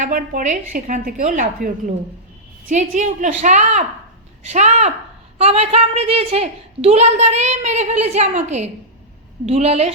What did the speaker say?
আবার পরে সেখান থেকেও লাফিয়ে উঠল, চেঁচিয়ে উঠল, সাপ সাপ, আমায় কামড়ে দিয়েছে, দুলাল দাঁড়িয়ে মেরে ফেলেছে আমাকে। দুলালের।